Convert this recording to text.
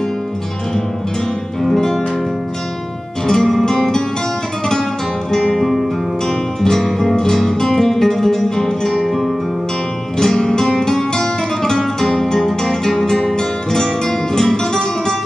(no speech)